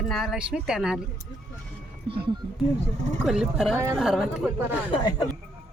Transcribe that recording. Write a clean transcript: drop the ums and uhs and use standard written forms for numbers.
Nagalakshmi, Tenali. Kollipara Parvati.